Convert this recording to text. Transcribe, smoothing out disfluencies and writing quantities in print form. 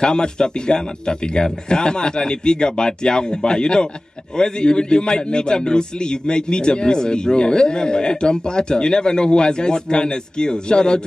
Kama tutapigana, tutapigana. Kama atanipiga, bahati yangu mbaya. You might meet a Bruce Lee. You might meet a Bruce Lee. Bro. Yeah, remember, eh? Utampata. You never know who has Guys what kind of skills. Shout out.